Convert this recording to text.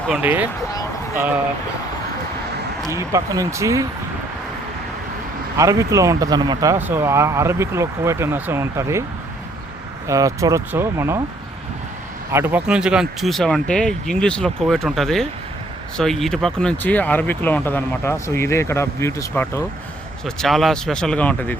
అనుకోండి, ఈ పక్క నుంచి అరబిక్లో ఉంటుంది అనమాట. సో ఆ అరబిక్లో కువైట్ అనేసి ఉంటుంది, చూడొచ్చు మనం. అటు పక్క నుంచి కానీ చూసామంటే ఇంగ్లీష్లో కువైట్ ఉంటుంది. సో ఇటు పక్క నుంచి అరబిక్లో ఉంటుంది అనమాట. సో ఇదే ఇక్కడ beauty spot. So చాలా స్పెషల్గా ఉంటుంది.